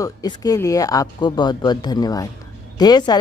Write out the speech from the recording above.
तो इसके लिए आपको बहुत बहुत धन्यवाद। ढेर सारे।